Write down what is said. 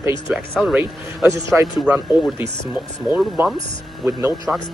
Pace to accelerate. Let's just try to run over these smaller bumps with no trucks.